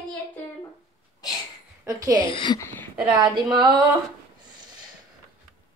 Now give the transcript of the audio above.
Nije tema. Ok, radimo.